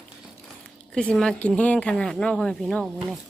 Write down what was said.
คือสิมากินแห้งขนาดเนอกพ่อแม่พี่น้องมื้อนี้